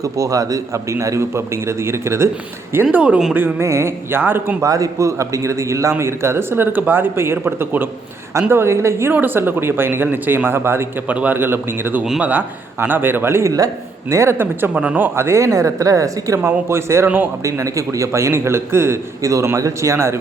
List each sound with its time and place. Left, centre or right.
0.0 s speech: right
2.9 s speech: centre
3.3 s speech: right
4.6 s speech: right
14.7 s speech: centre; by 16.4 s right
16.4 s speech: right